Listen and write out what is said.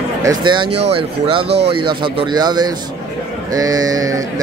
Este año el jurado y las autoridades de